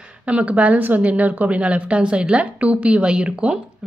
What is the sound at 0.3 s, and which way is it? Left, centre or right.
A woman's voice, right.